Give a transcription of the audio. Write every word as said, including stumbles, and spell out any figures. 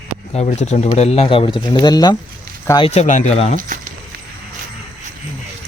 കാ പിടിച്ചിട്ടുണ്ട്. ഇവിടെ എല്ലാം കാ പിടിച്ചിട്ടുണ്ട്. ഇതെല്ലാം കായ്ച്ച പ്ലാന്റുകളാണ്.